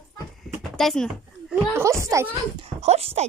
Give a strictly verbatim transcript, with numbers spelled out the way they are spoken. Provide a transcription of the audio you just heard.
Тайсон, хочешь встать? Хочешь встать?